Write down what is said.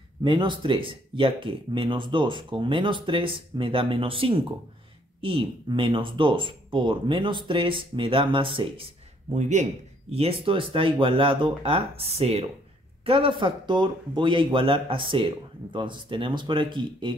Menos 3, ya que menos 2 con menos 3 me da menos 5. Y menos 2 por menos 3 me da más 6. Muy bien, y esto está igualado a 0. Cada factor voy a igualar a 0. Entonces tenemos por aquí